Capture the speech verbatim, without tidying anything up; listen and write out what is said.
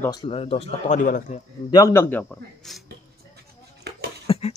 দহ দহ লাখ টকা দিব লাগিছিলে। দিয়ক দিয়ক দিয়ক বাৰু।